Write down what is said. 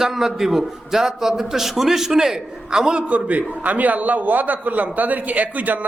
জান্নাত দিব। যারা তাদেরটা শুনে শুনে আমল করবে, আমি আল্লাহ ওয়াদা করলাম তাদেরকে একই জান্নাত।